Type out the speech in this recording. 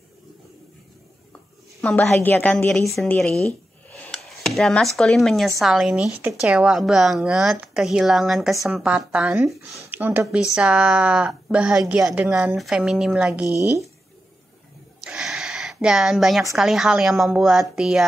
Membahagiakan diri sendiri. Dan maskulin menyesal ini, kecewa banget, kehilangan kesempatan untuk bisa bahagia dengan feminim lagi. Dan banyak sekali hal yang membuat dia